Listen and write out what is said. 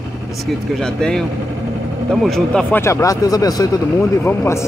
Inscritos que eu já tenho. Tamo junto, tá? Forte abraço, Deus abençoe todo mundo e vamos pra cima.